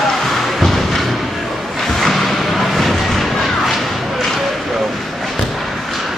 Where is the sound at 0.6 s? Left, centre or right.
Centre.